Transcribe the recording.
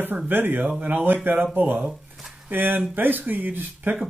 Different video, and I'll link that up below. And basically, you just pick a